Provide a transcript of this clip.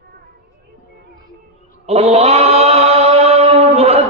الله.